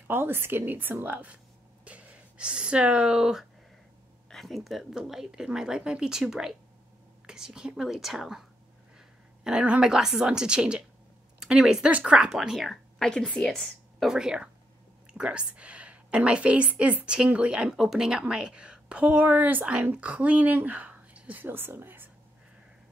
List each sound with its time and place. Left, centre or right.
0.1 s a woman's voice: right; by 3.4 s centre
4.3 s a woman's voice: centre
13.1 s a woman's voice: centre
14.0 s a woman's voice: centre; by 22.1 s right